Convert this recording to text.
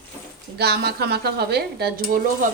গা মাখা মাখা হবে, এটা ঝোলও হবে।